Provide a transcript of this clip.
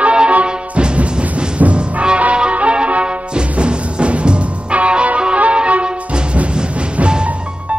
(no speech)